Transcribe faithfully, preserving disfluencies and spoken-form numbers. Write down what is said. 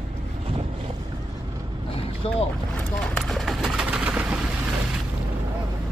So, stop.